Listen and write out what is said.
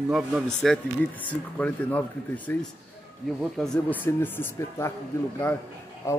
997 25 49 36, e eu vou trazer você nesse espetáculo de lugar.